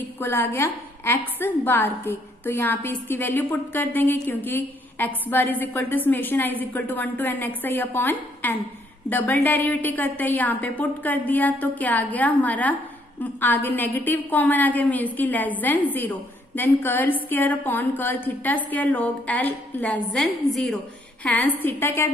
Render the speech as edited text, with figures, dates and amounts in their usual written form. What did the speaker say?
Equal आ गया x बार के। तो यहाँ पे इसकी वैल्यू पुट कर देंगे क्योंकि x bar is equal to summation I is equal to 1 to n x I upon n। Double derivative करते हैं, यहाँ पे पुट कर दिया तो क्या आ गया हमारा, आगे नेगेटिव कॉमन आ गया, मीन्स की less than 0। Then curl square upon curl theta square log L less than 0, hence theta cap।